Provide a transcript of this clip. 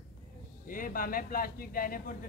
এ বামে প্লাস্টিক, ডাইনে।